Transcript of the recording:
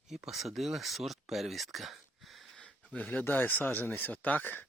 І посадили сорт первістка. Виглядає саджанець отак.